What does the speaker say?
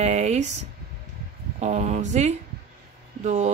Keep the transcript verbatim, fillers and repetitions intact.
dez, onze, doze.